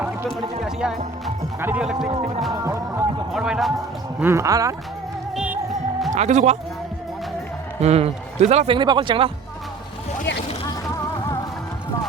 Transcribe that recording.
কীর্তন বাড়ি থেকে আসিয়া গাড়ি দিয়ে লাগছে, এর থেকে বড় কিন্তু হওয়ার হয় না। আর আর আর কিছু কোয়া। তুই চালা চেংড়ি পাগল চেংড়া।